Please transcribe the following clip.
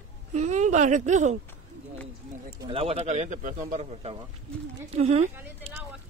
Va riquísimo. El agua está caliente, pero esto no va a refrescar más. Caliente el agua.